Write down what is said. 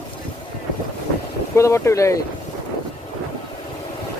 Gå där bort du.